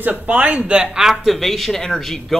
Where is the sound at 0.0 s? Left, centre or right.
Right.